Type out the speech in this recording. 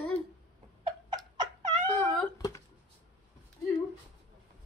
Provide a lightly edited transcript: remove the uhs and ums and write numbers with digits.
You.